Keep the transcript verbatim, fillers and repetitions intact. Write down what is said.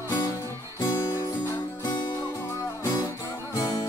(no speech)